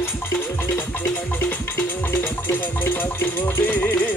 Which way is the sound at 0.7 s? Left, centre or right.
Left.